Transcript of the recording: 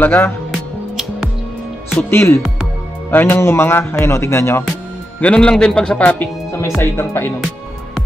Talaga. Sutil. Ayaw niyang ngumanga. Ayan o, tignan nyo. Ganun lang din pag sa puppy, sa may side ng painom.